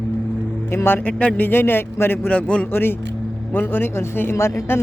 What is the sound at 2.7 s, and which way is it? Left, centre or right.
Speech, left.